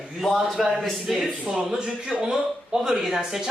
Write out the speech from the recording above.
Vaat vermesi gerekir. %100 sorumlu çünkü onu o bölgeden seçen